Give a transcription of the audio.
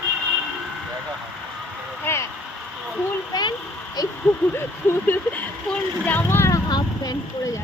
হ্যাঁ, full pant, এই ফুল ফুল জামা আর হাফ প্যান্ট পরে।